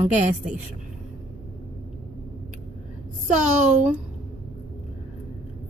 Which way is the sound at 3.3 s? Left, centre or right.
Right.